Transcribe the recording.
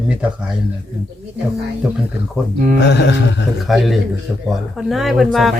มีแต่ขายนะ เจ้าเพิ่นเป็นคน เพิ่นขายเลขโดยเฉพาะ พ่อนายเพิ่นว่า